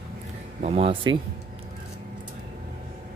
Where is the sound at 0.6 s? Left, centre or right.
Right.